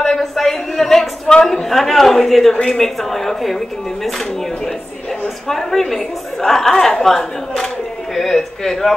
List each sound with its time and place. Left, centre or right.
0.0 s a sound: centre
1.4 s a woman's voice: centre
5.5 s a woman's voice: centre